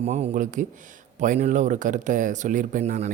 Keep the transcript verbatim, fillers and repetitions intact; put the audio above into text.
உங்களுக்கு பயனுள்ள ஒரு கருத்தை சொல்லியிருப்பேன்னு நான் நினைக்கிறேன்.